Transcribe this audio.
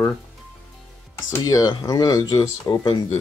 So yeah, I'm gonna just open